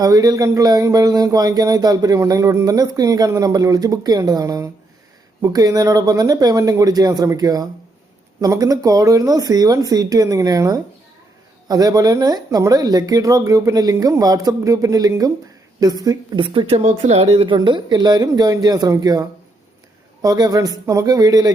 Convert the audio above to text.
ആ വീഡിയോയിൽ കണ്ടിട്ടുള്ള ഏതെങ്കിലും ബേഡുകൾ നിങ്ങൾക്ക് വാങ്ങിക്കാനായി താല്പര്യമുണ്ടെങ്കിൽ ഉടൻ തന്നെ സ്ക്രീനിൽ കാണുന്ന നമ്പറിൽ വിളിച്ച് ബുക്ക് ചെയ്യേണ്ടതാണ്. ബുക്ക് ചെയ്യുന്നതിനോടൊപ്പം തന്നെ പേയ്മെൻറ്റും കൂടി ചെയ്യാൻ ശ്രമിക്കുക. നമുക്കിന്ന് കോഡ് വരുന്നത് C1, C2 എന്നിങ്ങനെയാണ്. അതേപോലെ തന്നെ നമ്മുടെ ലക്കി ഡ്രോ ഗ്രൂപ്പിന്റെ ലിങ്കും വാട്സപ്പ് ഗ്രൂപ്പിന്റെ ലിങ്കും ഡിസ്ക്രിപ്ഷൻ ബോക്സിൽ ആഡ് ചെയ്തിട്ടുണ്ട്. എല്ലാവരും ജോയിൻ ചെയ്യാൻ ശ്രമിക്കുക. ഓക്കെ ഫ്രണ്ട്സ്, നമുക്ക് വീഡിയോയിലേക്ക്.